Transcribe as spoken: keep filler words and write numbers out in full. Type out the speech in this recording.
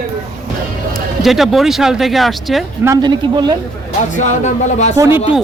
যেটা বরিশাল থেকে আসছে, নাম জানি কি বললেন? ফণি টু।